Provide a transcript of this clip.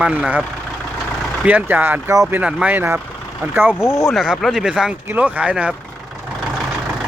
มันนะครับ เปลี่ยนจากอันเก่าเป็นอันใหม่นะครับ อันเก่าพูนะครับแล้วที่ไปสั่งกิโลขายนะครับ